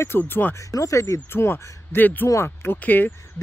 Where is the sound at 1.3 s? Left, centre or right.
Left.